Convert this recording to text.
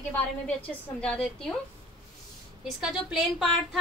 के बारे में भी अच्छे से समझा देती हूँ। इसका जो प्लेन पार्ट था।